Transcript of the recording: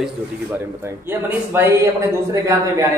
इस झोटी के बारे में बताएं। ये मनीष भाई अपने दूसरे ब्याह में ब्याने।